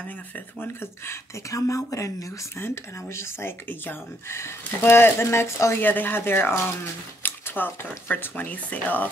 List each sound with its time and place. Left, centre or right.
1.5 s speech: left
2.5 s speech: left
5.9 s speech: left
7.2 s a sound: left
8.1 s speech: left